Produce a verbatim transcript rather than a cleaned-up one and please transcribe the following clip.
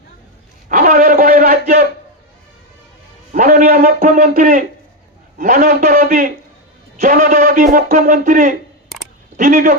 আমাদের কয় রাজ্যের মাননীয় মুখ্যমন্ত্রী, মানব দরদি, জনদরদি মুখ্যমন্ত্রী, তিনি তো।